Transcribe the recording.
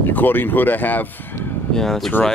Your Claudine Hood I have. Yeah, that's right.